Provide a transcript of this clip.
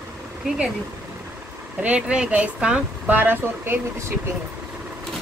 ठीक है जी। रेट रहेगा इसका 1200 रुपये विद शिपिंग।